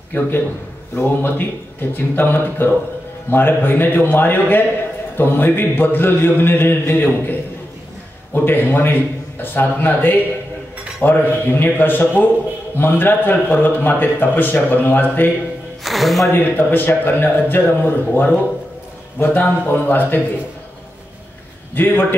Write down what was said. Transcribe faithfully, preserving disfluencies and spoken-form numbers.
क्योंकि रो मती ते चिंता मत करो, मारे भाई ने जो मारियो के तो मैं भी बदलो लियो बिना नहीं रहूं के। उठे हिमानी साधना दे और हिरण्यकश्यपु मंदराचल पर्वत माते तपस्या करने वास्ते ब्रह्मा जी तपस्या करने अजर अमर हुआरो वरदान पाने वास्ते गए। जी वटे।